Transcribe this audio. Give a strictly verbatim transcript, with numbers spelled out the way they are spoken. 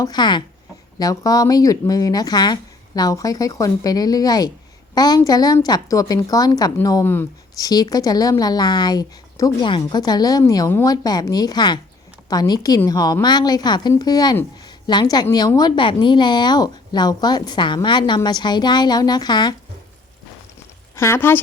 ค่ะ แล้วก็ไม่หยุดมือนะคะ เราค่อยๆคนไปเรื่อยๆ แป้งจะเริ่มจับตัวเป็นก้อนกับนม ชีสก็จะเริ่มละลาย ทุกอย่างก็จะเริ่มเหนียวงวดแบบนี้ค่ะ ตอนนี้กลิ่นหอมมากเลยค่ะเพื่อนๆ หลังจากเหนียวงวดแบบนี้แล้ว เราก็สามารถนำมาใช้ได้แล้วนะคะ หาภา